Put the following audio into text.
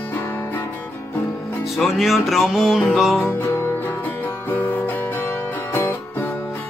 Soñé otro mundo.